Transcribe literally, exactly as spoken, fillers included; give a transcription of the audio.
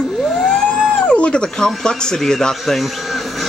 Woo! Look at the complexity of that thing.